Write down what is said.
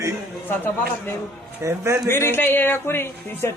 Santa Barat de. Miri te ya kuri.